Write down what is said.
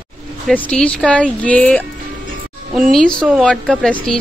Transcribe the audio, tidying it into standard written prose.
Prestige का ये 1900 वाट का प्रेस्टीज।